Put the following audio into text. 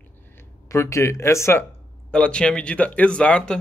Porque essa, ela tinha a medida exata.